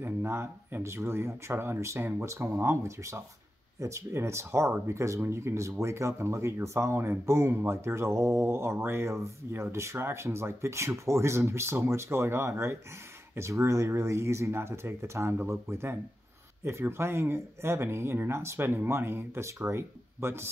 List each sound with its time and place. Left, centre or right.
0.0 s speech: right